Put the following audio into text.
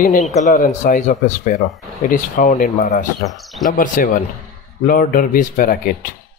Green in color and size of a sparrow. It is found in Maharashtra. Number 7. Lord Derby's Parakeet.